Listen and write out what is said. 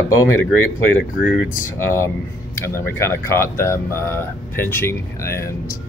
Bo made a great plate of Groods, and then we kind of caught them pinching, and